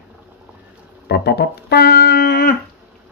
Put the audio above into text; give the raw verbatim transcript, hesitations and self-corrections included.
Pa, pa, pa, pa.